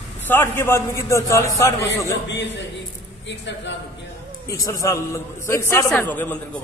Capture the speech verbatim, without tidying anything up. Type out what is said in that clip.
साठ के बाद में कितना, चालीस साठ वर्ष हो गए, इकसठ साल हो गया, इकसठ साल, साठ वर्ष हो गए मंदिर को।